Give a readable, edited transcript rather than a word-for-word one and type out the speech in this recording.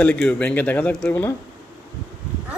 তাহলে কি ব্যাংকে টাকা থাকতে হবে না?